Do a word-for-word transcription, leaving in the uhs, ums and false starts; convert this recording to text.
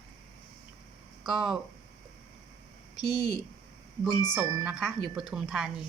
ก็ พี่ บุญสมนะคะ อยู่ปทุมธานี